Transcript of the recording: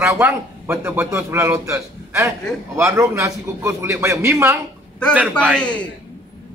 Rawang, betul-betul sebelah Lotus. Warung nasi kukus Ulik Bayam memang terbaik.